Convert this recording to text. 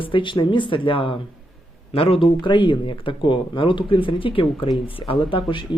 Туристичне місце для народу України як такого. Народ України — це не тільки українці, але також і